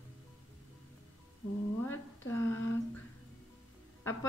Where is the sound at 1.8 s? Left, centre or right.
Centre.